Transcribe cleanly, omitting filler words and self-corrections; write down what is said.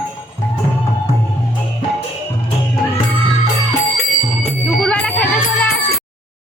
দুপুরবেলা খেতে চলে আসবে।